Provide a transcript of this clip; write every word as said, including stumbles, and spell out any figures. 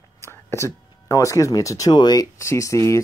It's a, oh, excuse me, it's a two oh eight C C.